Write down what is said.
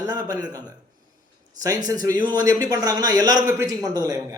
எல்லாமே பண்ணியிருக்காங்க. Science and இவங்க வந்து எப்படி பண்ணுறாங்கன்னா, எல்லாருக்குமே ப்ரீச்சிங் பண்ணுறதில்ல இவங்க.